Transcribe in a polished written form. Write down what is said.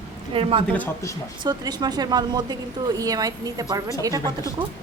এর মাধ্যমে 36 মাস। 36 মাসের মধ্যে কিন্তু ইএমআই নিতে পারবেন। এটা কতটুকু?